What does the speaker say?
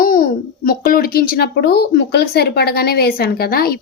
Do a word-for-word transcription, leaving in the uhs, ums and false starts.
ముక్కలు ఉడికించినప్పుడు ముక్కలకు సరిపడగానే వేసాను కదా.